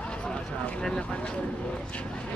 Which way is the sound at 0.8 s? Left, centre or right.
Centre.